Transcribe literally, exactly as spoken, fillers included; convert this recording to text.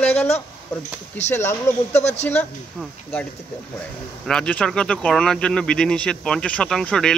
গেল, ওর কিসে লাগলো বলতে পারছি না, গাড়ি থেকে পড়ে গেল। রাজ্য সরকার তো করোনার জন্য বিধিনিষেধ, পঞ্চাশ শতাংশ রেল।